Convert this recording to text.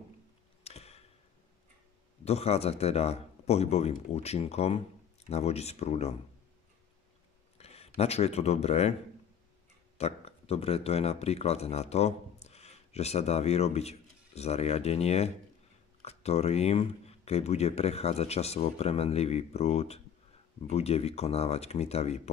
Dochádza teda k pohybovým účinkom na vodič s prúdom. Na čo je to dobré? Tak dobré to je napríklad na to, že sa dá vyrobiť zariadenie, ktorým, keď bude prechádzať časovo premenlivý prúd, bude vykonávať kmitavý pohyb.